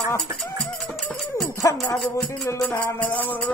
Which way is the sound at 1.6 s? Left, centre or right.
Left.